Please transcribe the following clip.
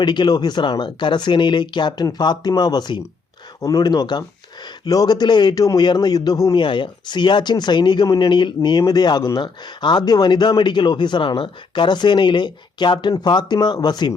Medical ഓഫീസറാണ് കരസേനയിലെ captain Fathima Waseem. ഒന്നുകൂടി നോക്കാം. ലോകത്തിലെ ഏറ്റവും ഉയർന്ന യുദ്ധഭൂമിയായ സിയാച്ചിൻ സൈനിക മുന്നണിയിൽ നിയമിതയാകുന്ന ആദ്യ വനിതാ മെഡിക്കൽ ഓഫീസറാണ് കരസേനയിലെ ക്യാപ്റ്റൻ ഫാത്തിമ വസീം.